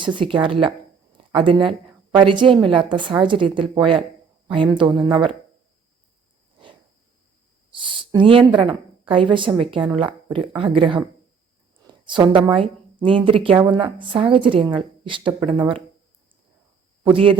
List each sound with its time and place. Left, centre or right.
0.0 s a woman's voice: centre
1.1 s a sound: centre
2.1 s a woman's voice: centre
7.7 s a woman's voice: centre
12.0 s a woman's voice: centre
17.0 s speech: right